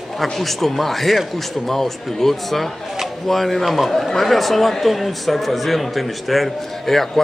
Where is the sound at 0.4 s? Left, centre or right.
Centre.